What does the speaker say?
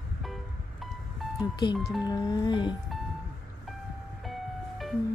หนูเก่งจังเลย